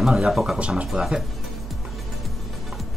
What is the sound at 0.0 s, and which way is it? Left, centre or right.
Speech, centre.